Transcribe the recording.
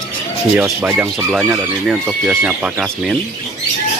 Kios bajang sebelahnya, dan ini untuk kiosnya Pak Kasmin.